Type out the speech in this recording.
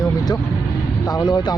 নিয়মিত, তাহলে হয়তো।